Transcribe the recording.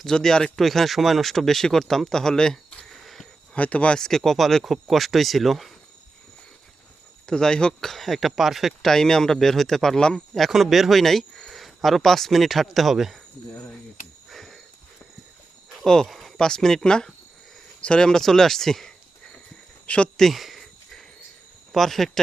যদি আরেকটু এখানে সময় নষ্ট বেশি করতাম তাহলে হয়তোবা আজকে কপালে খুব কষ্টই ছিল। তো যাই হোক, একটা পারফেক্ট টাইমে আমরা বের হইতে পারলাম। এখনও বের হই নাই, আরও 5 মিনিট হাঁটতে হবে। ও 5 মিনিট না, সরি, আমরা চলে আসছি। সত্যি পারফেক্ট।